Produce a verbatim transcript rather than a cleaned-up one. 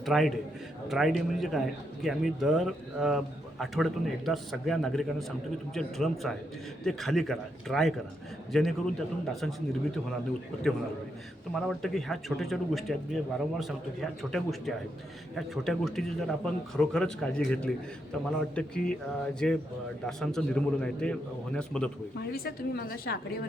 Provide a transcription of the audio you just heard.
Dry day. Dry day म्हणजे काय की आम्ही दर अ, आठवड्यातून एकदा सगळ्या नागरिकांना सांगतो की तुमचे ड्रम्स आहेत ते खाली करा, ड्राय करा, जेणेकरून त्यातून डासांची निर्मिती होणार नाही, उत्पत्ती होणार नाही. तर मला वाटतं की ह्या छोट्या छोट्या गोष्टी आहेत, मी वारंवार सांगतो की ह्या छोट्या गोष्टी आहेत. ह्या छोट्या गोष्टीची जर आपण खरोखरच काळजी घेतली तर मला वाटतं की अ, जे अ, डासांचं निर्मूलन आहे ते होण्यास मदत होईल. माळवी सर, तुम्ही मगाशी आकडेवारी.